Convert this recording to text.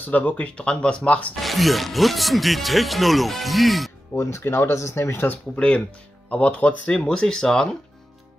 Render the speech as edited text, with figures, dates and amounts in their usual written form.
Du da wirklich dran was machst. Wir nutzen die Technologie. Und genau das ist nämlich das Problem. Aber trotzdem muss ich sagen,